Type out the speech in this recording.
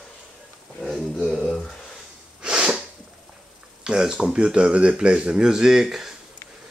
And there's computer over there plays the music.